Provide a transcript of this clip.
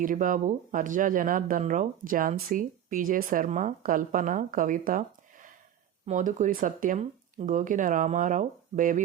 Giribabu, Arja Janardhan Rao, Jhansi, PJ Sharma, Kalpana, Kavitha, Modukuri Satyam, Gokina Ramarao, baby.